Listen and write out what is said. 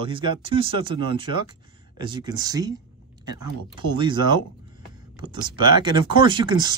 He's got two sets of nunchuck, as you can see, and I will pull these out, put this back, and of course you can